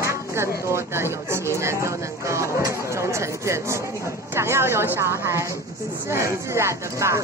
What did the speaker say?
更多的有情人都能够终成眷属。想要有小孩是很自然的吧。